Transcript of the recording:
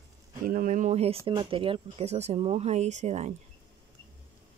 Y no me moje este material porque eso se moja y se daña.